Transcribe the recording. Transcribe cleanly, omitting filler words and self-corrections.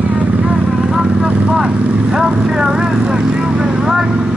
Healthcare is a human right.